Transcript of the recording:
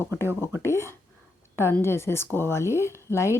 ఒక్కొక్కటి ఒక్కొక్కటి టర్న్ చేసేసుకోవాలి. లైట్.